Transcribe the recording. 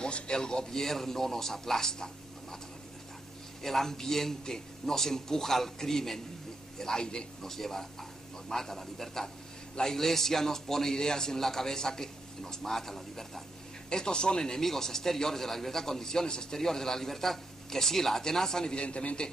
El gobierno nos aplasta, nos mata la libertad. El ambiente nos empuja al crimen, el aire nos mata la libertad. La iglesia nos pone ideas en la cabeza que nos mata la libertad. Estos son enemigos exteriores de la libertad, condiciones exteriores de la libertad, que sí la atenazan, evidentemente.